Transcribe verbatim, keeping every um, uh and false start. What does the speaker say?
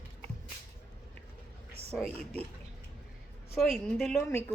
So ఇది so ఇందులో మీకు.